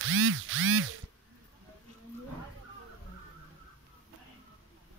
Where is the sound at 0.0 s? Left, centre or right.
Right.